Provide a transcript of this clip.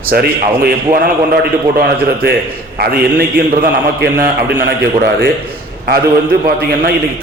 சரி, அவங்க எப்போ வேணாலும் கொண்டாடிட்டு போட்டோம் ஹஜ்ரத்து, அது என்னைக்குன்றதை நமக்கு என்ன அப்படின்னு நினைக்கக்கூடாது. அது வந்து பார்த்தீங்கன்னா இன்னைக்கு.